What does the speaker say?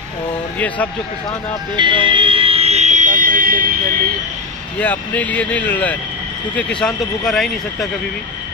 और ये सब जो किसान आप देख रहे हो, ये जो किसान परेड चल रही है, ये अपने लिए नहीं लड़ रहा है, क्योंकि किसान तो भूखा रह ही नहीं सकता कभी भी।